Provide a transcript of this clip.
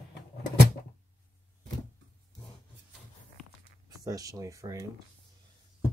Professionally framed.